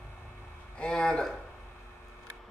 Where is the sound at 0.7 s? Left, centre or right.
Centre.